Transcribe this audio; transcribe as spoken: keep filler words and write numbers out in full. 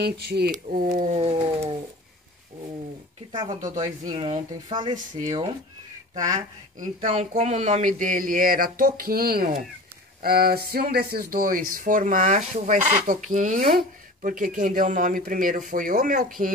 Gente, o, o que tava dodóizinho ontem faleceu, tá? Então, como o nome dele era Toquinho, uh, se um desses dois for macho, vai ser Toquinho, porque quem deu o nome primeiro foi o Melquinho.